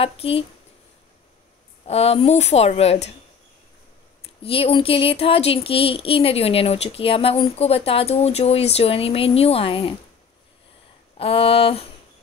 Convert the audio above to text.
आपकी। Move forward, ये उनके लिए था जिनकी इनर यूनियन हो चुकी है। मैं उनको बता दूं जो इस जर्नी में न्यू आए हैं।